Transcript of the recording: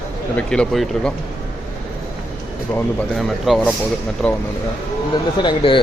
இப்போ கீழே போயிட்டுருக்கோம். இப்போ வந்து பார்த்தீங்கன்னா மெட்ரோ வரப்போகுது. மெட்ரோ வந்து இந்த சைடு அங்கிட்டு.